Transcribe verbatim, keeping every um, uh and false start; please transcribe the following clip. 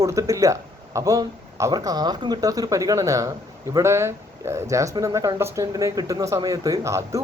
കൊടുത്തിട്ടില്ല. അപ്പം അവർക്ക് ആർക്കും കിട്ടാത്തൊരു പരിഗണന ഇവിടെ ജാസ്മിൻ എന്ന കണ്ടസ്റ്റന്റിനെ കിട്ടുന്ന സമയത്ത് അത്.